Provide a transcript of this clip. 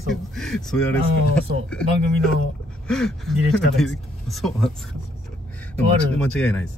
そう。そういうあれですか。そう、番組のディレクターが言ってた。そうなんですか。とある間違いないです。